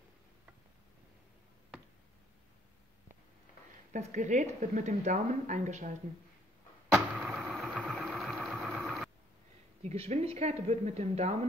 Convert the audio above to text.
Das Gerät wird mit dem Daumen eingeschalten. Die Geschwindigkeit wird mit dem Daumen